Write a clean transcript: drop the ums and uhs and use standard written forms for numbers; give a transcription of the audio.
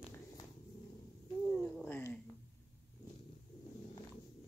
What?